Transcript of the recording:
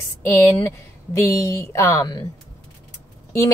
In the email.